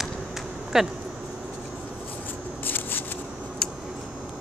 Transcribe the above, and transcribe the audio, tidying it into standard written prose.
Good.